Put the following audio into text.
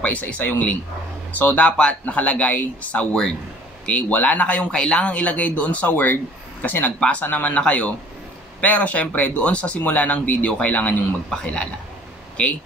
Pa isa-isa yung link. So, dapat nakalagay sa Word. Okay? Wala na kayong kailangang ilagay doon sa Word kasi nagpasa naman na kayo. Pero, syempre, doon sa simula ng video, kailangan yung magpakilala. Okay?